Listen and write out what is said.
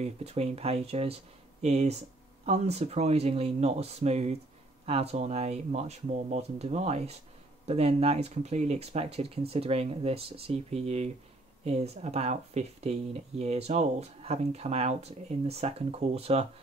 Between pages is unsurprisingly not as smooth as on a much more modern device, but then that is completely expected considering this CPU is about 15 years old, having come out in the second quarter